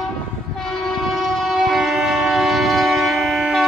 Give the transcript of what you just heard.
(no speech)